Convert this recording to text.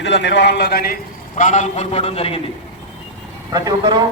విధుల నిర్వహణలో కానీ ప్రాణాలు కోల్పోవడం జరిగింది. ప్రతి ఒక్కరూ.